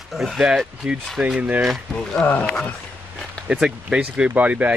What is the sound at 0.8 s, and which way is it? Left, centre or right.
Speech, right.